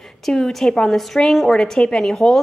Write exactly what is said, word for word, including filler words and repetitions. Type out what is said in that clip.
to tape on the string or to tape any holes.